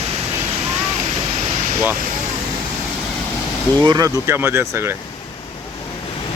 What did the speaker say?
वा, पूर्ण धुक्यामध्ये आहेत सगळे.